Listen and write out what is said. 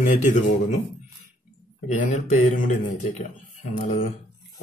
ചെയ്ത് പോകുന്നു. ഓക്കെ, ഞാൻ പേരും കൂടി ഒന്ന് എഴുതിയേക്കാം, എന്നാലത്.